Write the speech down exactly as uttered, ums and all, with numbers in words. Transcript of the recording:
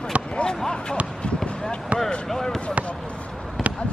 Word, don't ever start.